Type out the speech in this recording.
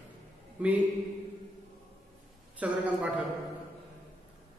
Me Chandrakant Pathak.